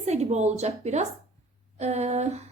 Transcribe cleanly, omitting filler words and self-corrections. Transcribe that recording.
Gibi olacak biraz.